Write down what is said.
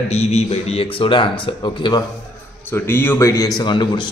Dv by டிஎக்ஸோட answer, ஓகேவா? So due by dx கண்டுபிடிச்சிட்டோம்.